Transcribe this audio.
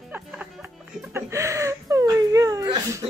Oh my gosh.